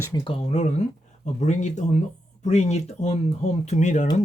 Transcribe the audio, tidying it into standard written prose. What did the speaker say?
안녕하십니까. 오늘은 Bring It On Home to Me라는